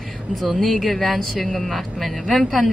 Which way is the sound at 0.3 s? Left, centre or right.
Centre.